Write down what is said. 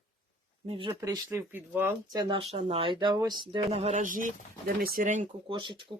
Ми вже прийшли в підвал. Це наша найда, ось де на гаражі, де ми сіреньку кошечку.